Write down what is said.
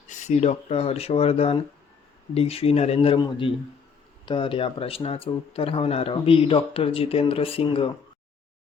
C doctor Harshvardhan, D Shri Narendra Modi. तर या प्रश्नाचं उत्तर होणार बी डॉक्टर जितेंद्र सिंग.